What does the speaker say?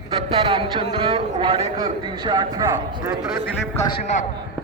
Datta Ramchandra Wadekar 318, Dhotre Dilip Kashinath.